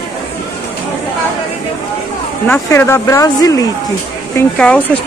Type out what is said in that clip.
Na feira da Brasilit tem calças.